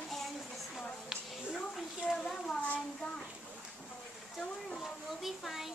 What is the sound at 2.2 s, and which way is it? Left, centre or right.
Speech, centre.